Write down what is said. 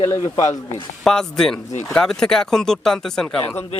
5 দিন। 5 দিন। জি। গাভী থেকে এখন দুধ টানতেছেন কেমন? এখন।